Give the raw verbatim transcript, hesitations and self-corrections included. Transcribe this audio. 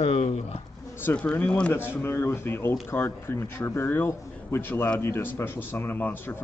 So for anyone that's familiar with the old card Premature Burial, which allowed you to special summon a monster from